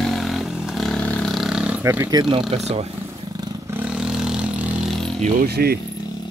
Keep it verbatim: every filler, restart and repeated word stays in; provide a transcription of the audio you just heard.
Não é brinquedo não, pessoal. E hoje.